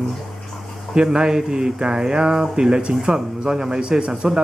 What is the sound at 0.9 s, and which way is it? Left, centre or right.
Speech, right.